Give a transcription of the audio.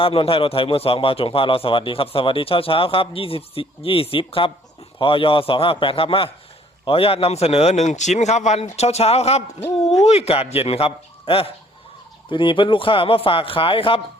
บนนท์ไทยรถไถมือสองบาวจงพาเราสวัสดีครับ สวัสดีเช้าเช้าๆครับ20 20ครับพย258ครับมาขออนุญาตนำเสนอหนึ่งชิ้นครับวันเช้าเช้าๆครับอุ้ยอากาศเย็นครับเอะ ทีนี้เป็นลูกค้ามาฝากขายครับ